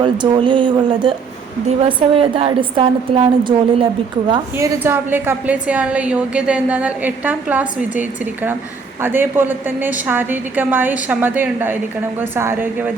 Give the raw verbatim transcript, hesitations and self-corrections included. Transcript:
ജോലി ഒഴിവുള്ളത്. ദിവസവേതനാടിസ്ഥാനത്തിലാണ് ജോലി ലഭിക്കുക. ഈ ഒരു ജോബിലേക്ക് അപ്ലൈ ചെയ്യാനുള്ള യോഗ്യത എന്താന്നാൽ എട്ടാം ക്ലാസ് വിജയിച്ചിരിക്കണം. അതേപോലെ തന്നെ ശാരീരികമായി ക്ഷമതയുണ്ടായിരിക്കണം, കുറച്ച് ആരോഗ്യ.